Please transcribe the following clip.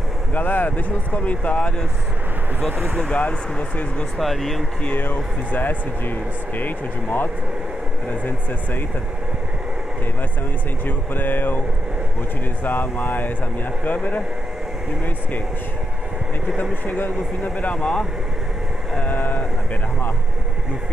Galera, deixa nos comentários os outros lugares que vocês gostariam que eu fizesse de skate ou de moto 360, que aí vai ser um incentivo para eu utilizar mais a minha câmera e o meu skate. E aqui estamos chegando no fim da beira-mar, no